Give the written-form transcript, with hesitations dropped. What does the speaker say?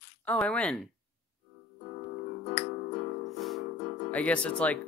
Oh, I win. I guess it's like